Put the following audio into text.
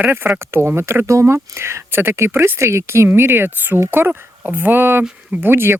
Рефрактометр вдома. Це такий пристрій, який міряє цукор в будь-якому.